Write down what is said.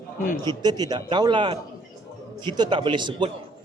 Kita tidak daulat. Kita tak boleh sebut.